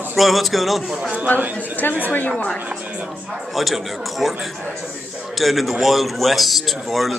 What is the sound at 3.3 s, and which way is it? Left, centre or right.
A man's voice, centre.